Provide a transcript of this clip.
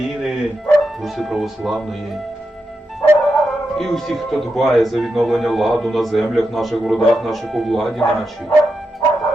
Руси православної. І усіх, хто дбає за відновлення ладу на землях наших, в родах наших, у владі нашій.